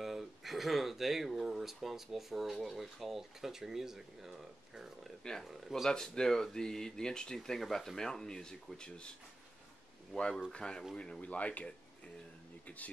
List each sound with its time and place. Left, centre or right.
0.0 s speech: centre
5.9 s speech: centre
10.1 s speech: centre
11.1 s speech: left